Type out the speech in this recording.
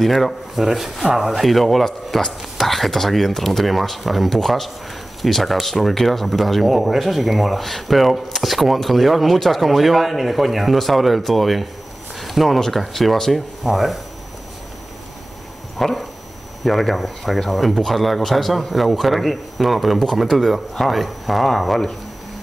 Dinero. Ah, vale. Y luego las tarjetas aquí dentro, no tiene más. Las empujas y sacas lo que quieras, aprietas así un poco. Eso sí que mola. Pero es como cuando llevas muchas como yo, No se cae ni de coña. No se abre del todo bien. No, no se cae. Si va así. A ver. ¿Ahora? ¿Y ahora qué hago? Para que se abra. Empujas la cosa esa, el agujero. ¿Por aquí? No, pero empuja, mete el dedo. Ah, Ahí. Ah, vale.